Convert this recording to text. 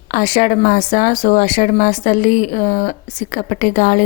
ಆಷಾಢ ಮಾಸ. ಸೊ ಆಷಾಢ ಮಾಸದಲ್ಲಿ ಸಿಕ್ಕಾಪಟ್ಟೆ ಗಾಳಿ.